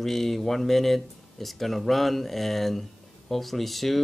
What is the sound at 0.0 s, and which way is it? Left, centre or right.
Speech, centre.